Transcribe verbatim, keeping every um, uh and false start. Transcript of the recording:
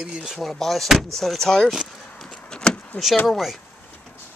Maybe you just want to buy a second set of tires. Whichever way.